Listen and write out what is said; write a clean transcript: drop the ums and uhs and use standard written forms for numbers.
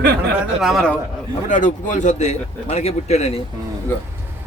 మన పేరు రామారావు. అప్పుడు వాడు ఒప్పుకోవాల్సి వద్ది మనకే పుట్టాడని. ఇగో.